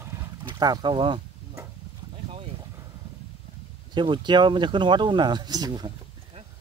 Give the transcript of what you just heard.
Tạt khảu báu? Thế buổi chiều ꞌmắn ꞌchí khửn hót ún nả.